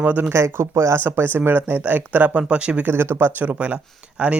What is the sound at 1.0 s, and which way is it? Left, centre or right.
Speech, right.